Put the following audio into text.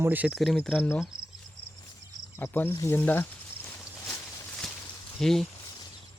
त्यामुळे शेतकरी मित्रांनो, आपण यंदा ही.